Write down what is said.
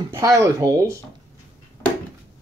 Pilot holes.